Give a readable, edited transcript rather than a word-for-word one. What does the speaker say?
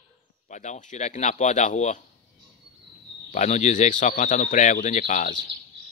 Pra dar uns tiros aqui na porta da rua. Pra não dizer que só canta no prego dentro de casa.